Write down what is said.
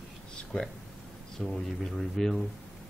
squared. So you will reveal.